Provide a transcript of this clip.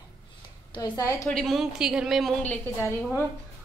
तो ऐसा है, थोड़ी मूंग थी घर में, मूंग लेके जा रही हूँ।